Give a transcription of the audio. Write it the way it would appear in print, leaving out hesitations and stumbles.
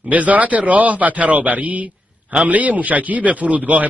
وزارت راه و ترابری حمله موشکی به فرودگاه.